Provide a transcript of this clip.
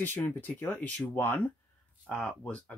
Issue in particular, issue 1, was a